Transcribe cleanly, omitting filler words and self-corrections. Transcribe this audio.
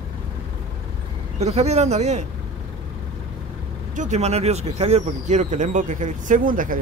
Pero Javier anda bien. Yo estoy más nervioso que Javier porque quiero que le emboque Javier. Segunda, Javier.